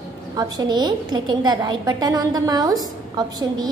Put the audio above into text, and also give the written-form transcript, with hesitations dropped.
Option A, clicking the right button on the mouse. Option B,